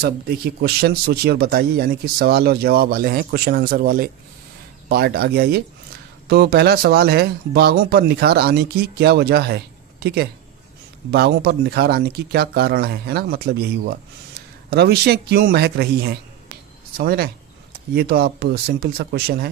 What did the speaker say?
सब देखिए क्वेश्चन सोचिए और बताइए, यानी कि सवाल और जवाब वाले हैं, क्वेश्चन आंसर वाले पार्ट आ गया ये। तो पहला सवाल है, बागों पर निखार आने की क्या वजह है? ठीक है, बागों पर निखार आने की क्या कारण है, है ना, मतलब यही हुआ। रविशें क्यों महक रही हैं, समझ रहे हैं, ये तो आप सिंपल सा क्वेश्चन है।